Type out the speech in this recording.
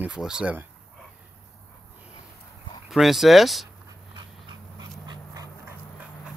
24/7. Princess.